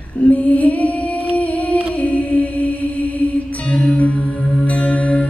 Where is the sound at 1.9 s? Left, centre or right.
Left.